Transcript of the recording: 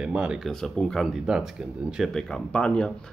Mare, când se pun candidați, când începe campania.